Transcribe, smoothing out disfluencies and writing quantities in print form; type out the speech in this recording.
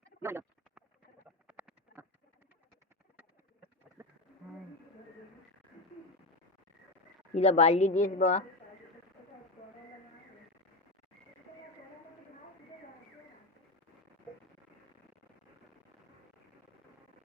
तिला बादली देस बा.